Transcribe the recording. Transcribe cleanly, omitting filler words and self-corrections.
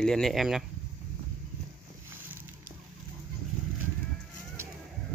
Liên hệ em nhé.